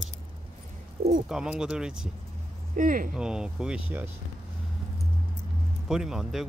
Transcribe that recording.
오, 까만 거 들어있지? 응. 어, 그게 씨앗이. 버리면 안 되고.